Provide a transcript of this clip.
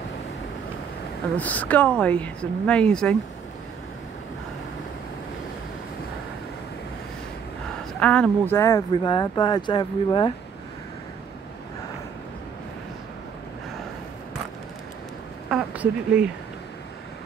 And the sky is amazing. There's animals everywhere, birds everywhere. Absolutely.